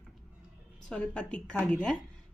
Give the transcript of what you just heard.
ಸ್ವಲ್ಪ ತಿಕ್ಕಾಗಿದೆ.